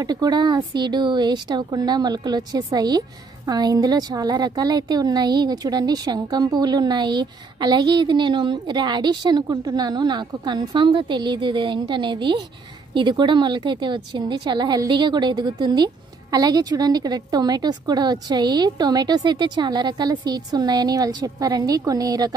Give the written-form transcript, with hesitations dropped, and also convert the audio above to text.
ఒకటి కూడా seed waste అవ్వకుండా మొలకలు వచ్చేసాయి. ఇందులో చాలా రకాలైతే ఉన్నాయి. ఇక చూడండి, శంఖం పువ్వులు ఉన్నాయి. అలాగే ఇది నేను రాడిష్ అనుకుంటున్నాను, నాకు కన్ఫామ్గా తెలియదు ఇది ఏంటనేది. ఇది కూడా మొలకైతే వచ్చింది, చాలా హెల్దీగా కూడా ఎదుగుతుంది. అలాగే చూడండి, ఇక్కడ టొమాటోస్ కూడా వచ్చాయి. టొమాటోస్ అయితే చాలా రకాల సీడ్స్ ఉన్నాయని వాళ్ళు చెప్పారండి. కొన్ని రకాల.